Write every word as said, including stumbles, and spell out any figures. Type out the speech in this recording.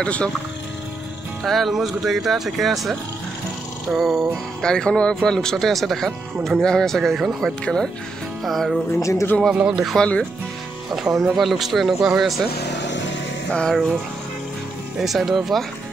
এইটো চাওক, tyre almost গোটেইকেইটা ঠিকে আছে। তো গাড়ীখনো আৰু পূৰা লুকচতে আছে, দেখাত ধুনীয়া হৈ আছে গাড়ীখন, হোৱাইট কালাৰ। আৰু ইঞ্জিনটোতো মই আপোনালোকক দেখুৱালোৱেই। ফ্ৰণ্টৰ পৰা লুকচটো এনেকুৱা হৈ আছে আৰু এই ছাইডৰ পৰা।